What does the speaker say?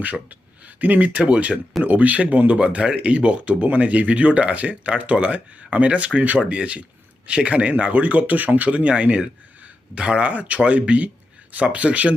তিনি মিথ্যে বলছেন। অভিষেক বন্দ্যোপাধ্যায়ের এই বক্তব্য, মানে যেই ভিডিওটা আছে তার তলায় আমি একটা স্ক্রিনশট দিয়েছি, সেখানে নাগরিকত্ব সংশোধনী আইনের ধারা 6B subsection.